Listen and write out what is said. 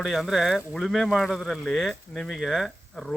ನೋಡಿ, ಅಂದರೆ ಉಳುಮೆ ಮಾಡೋದ್ರಲ್ಲಿ ನಿಮಗೆ.